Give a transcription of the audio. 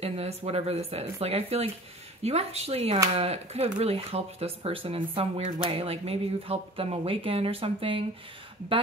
whatever this is. Like, I feel like you actually could have really helped this person in some weird way. Like maybe you've helped them awaken or something.